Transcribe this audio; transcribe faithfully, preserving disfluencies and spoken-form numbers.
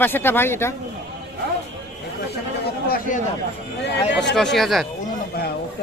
পাশেরটা ভাই, এটা অষ্টআশি হাজার।